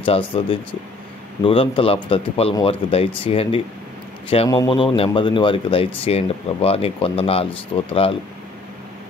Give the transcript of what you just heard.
ఆశీర్వదించి నూరంతల ప్రతిఫలం వారికి దయచేయండి. క్షేమమును నెమ్మదిని వారికి దయచేయండి ప్రభా. నీ కొందనాలు, స్తోత్రాలు.